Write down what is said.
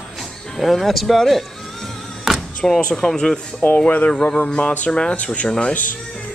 And that's about it. This one also comes with all-weather rubber monster mats, which are nice.